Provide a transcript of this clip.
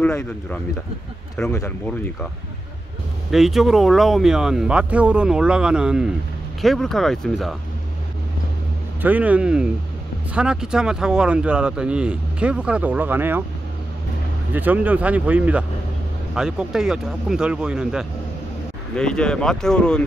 글라이더인 줄 압니다. 저런 거 잘 모르니까. 네, 이쪽으로 올라오면 마테호른 올라가는 케이블카가 있습니다. 저희는 산악기차만 타고 가는 줄 알았더니 케이블카라도 올라가네요. 이제 점점 산이 보입니다. 아직 꼭대기가 조금 덜 보이는데. 네, 이제 마테호른